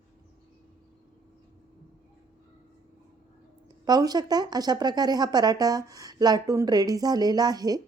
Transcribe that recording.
पाहू शकता अशा प्रकारे हा पराठा लाटून रेडी झालेला आहे.